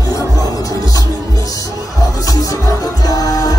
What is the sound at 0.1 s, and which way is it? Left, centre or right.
Music, left.